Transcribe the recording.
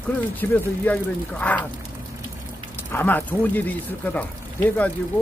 그래서 집에서 이야기를 하니까 아마 좋은 일이 있을 거다 해가지고.